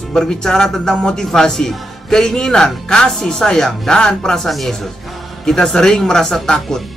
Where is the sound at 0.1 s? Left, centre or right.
Centre.